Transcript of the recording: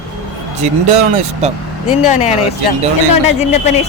ജിന്റോ ആണ് ഇഷ്ടം. ജിന്റോനെയാണ് ഇഷ്ടം. ജിന്റോനെയാണ്. എന്തുകൊണ്ടാ ജിന്റപ്പനെ?